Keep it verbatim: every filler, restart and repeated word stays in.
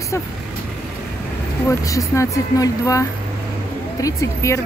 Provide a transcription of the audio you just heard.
Вот шестнадцать ноль два, тридцать первый.